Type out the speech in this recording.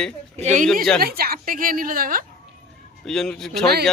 এই নিয়ে সবাই চারটে খেয়ে নিল। দেখো। পিছন সবাই।